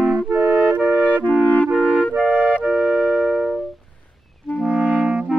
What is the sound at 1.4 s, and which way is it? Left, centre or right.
Clarinet, left.